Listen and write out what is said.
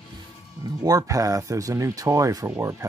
And Warpath, there's a new toy for Warpath.